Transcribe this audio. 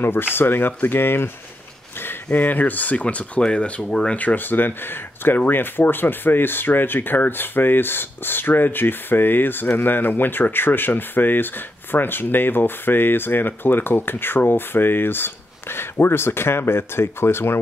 Over setting up the game. And here's a sequence of play. That's what we're interested in. It's got a reinforcement phase, strategy cards phase, strategy phase, and then a winter attrition phase, French naval phase, and a political control phase. Where does the combat take place? I wonder.